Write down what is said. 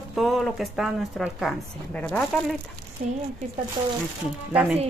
Todo lo que está a nuestro alcance, ¿verdad, Carlita? Sí, aquí está todo. Aquí,